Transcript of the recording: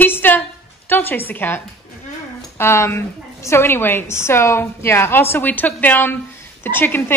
Pista, don't chase the cat. So anyway, so yeah, also we took down the chicken thing.